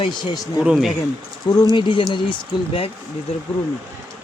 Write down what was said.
শেষ নেই। কুরুমি। দেখেন কুরুমি ডিজাইনের স্কুল ব্যাগ, ভিতরে কুরুমি।